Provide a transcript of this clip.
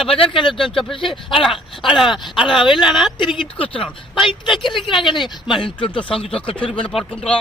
బజార్కి వెళ్ళొద్దని చెప్పేసి అలా అలా అలా వెళ్ళానా, తిరిగి ఇంటికి వస్తున్నాను. మా ఇంటి దగ్గరికి రాగానే మా ఇంట్లో సంగీత కచేరీ వినపడుతుండ్రా.